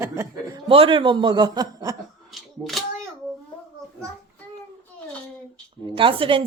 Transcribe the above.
뭐를 못 먹어? 이거를 못 먹어. 가스레인지를. 가스레인지.